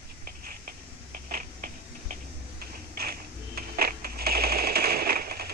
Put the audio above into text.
(no speech)